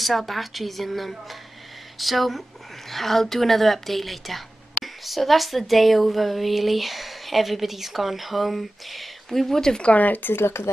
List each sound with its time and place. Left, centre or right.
0.0 s a woman's voice: centre
9.8 s speech: left
10.2 s speech: left